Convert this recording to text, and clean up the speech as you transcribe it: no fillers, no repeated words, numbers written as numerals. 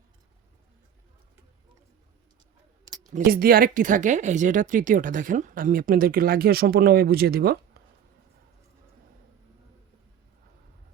নিচ দিয়ে আরেকটি থাকে, এই যে এটা তৃতীয়টা দেখেন, আমি আপনাদেরকে লাগিয়ে সম্পূর্ণভাবে বুঝিয়ে দিব।